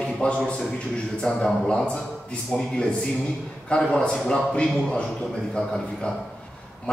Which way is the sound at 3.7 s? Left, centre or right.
Centre.